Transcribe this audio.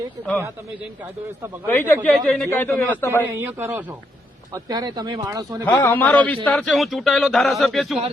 ત્યાં તમે જઈને કાયદો વ્યવસ્થા બગાડી કઈ જગ્યાએ જઈને કાયદો વ્યવસ્થા ભાઈ? અહીંયા કરો છો અત્યારે તમે માણસોને? હા, અમારો વિસ્તાર છે, હું ચૂંટાયેલો ધારાસભ્ય છું.